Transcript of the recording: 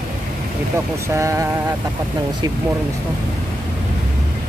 Dito ako sa tapat ng Savemore mismo.